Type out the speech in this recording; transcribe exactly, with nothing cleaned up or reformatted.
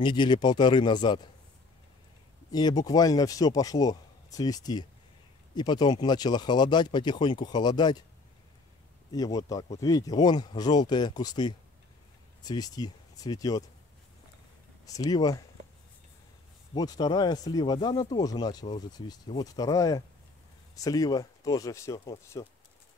Недели полторы назад. И буквально все пошло цвести. И потом начало холодать, потихоньку холодать. И вот так вот, видите, вон желтые кусты цвести, цветет. Слива. Вот вторая слива, да, она тоже начала уже цвести. Вот вторая слива, тоже все, вот все.